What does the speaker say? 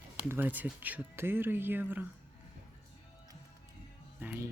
24 євро.